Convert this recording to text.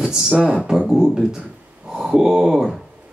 Певца погубит хор.